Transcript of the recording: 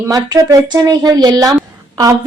மற்ற பிரச்சனைகள் எல்லாம்.